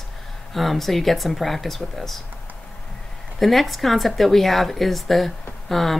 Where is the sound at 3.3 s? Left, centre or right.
Centre.